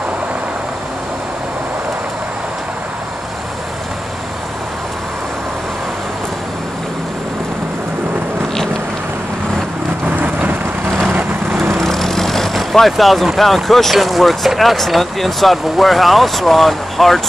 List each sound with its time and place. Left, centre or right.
10.0 s vehicle: right
11.8 s vehicle: centre
13.4 s speech: centre